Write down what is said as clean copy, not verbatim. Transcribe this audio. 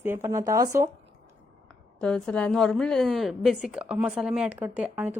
पण आता असो. तर चला, नॉर्मल बेसिक मसाला मी ॲड करते आणि.